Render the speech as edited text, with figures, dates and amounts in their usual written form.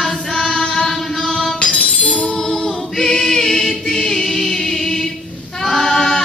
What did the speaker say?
Sa mnom kupiti.